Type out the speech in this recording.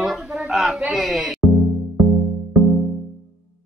Okey.